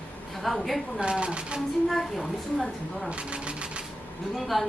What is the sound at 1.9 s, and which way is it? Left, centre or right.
Speech, centre.